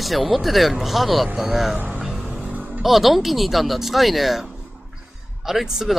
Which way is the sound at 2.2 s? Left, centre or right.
Centre.